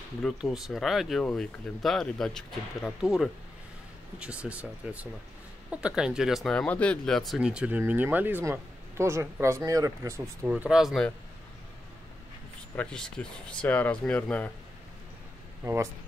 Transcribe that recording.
Bluetooth и радио, и календарь, и датчик температуры, и часы, соответственно. Вот такая интересная модель для ценителей минимализма. Тоже размеры присутствуют разные. Практически вся размерная